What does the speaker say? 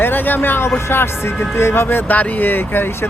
এর আগে আমি অবশ্য আসছি, কিন্তু এইভাবে দাঁড়িয়ে এখানে এসে।